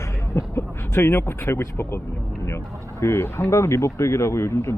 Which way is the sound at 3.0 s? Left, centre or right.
Left.